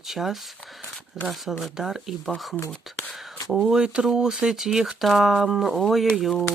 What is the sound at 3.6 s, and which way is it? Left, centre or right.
Speech, centre.